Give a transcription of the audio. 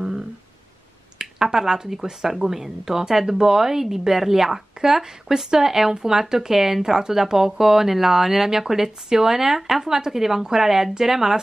Ha parlato di questo argomento. Sad Boy di Berliac. Questo è un fumetto che è entrato da poco nella mia collezione. È un fumetto che devo ancora leggere, ma la